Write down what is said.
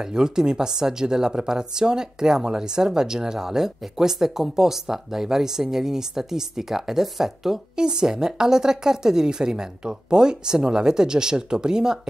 Tra gli ultimi passaggi della preparazione creiamo la riserva generale e questa è composta dai vari segnalini statistica ed effetto insieme alle tre carte di riferimento. Poi, se non l'avete già scelto prima, è